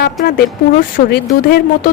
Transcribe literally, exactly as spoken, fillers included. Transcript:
আপনাদের পুরো শরীর দুধের মতো।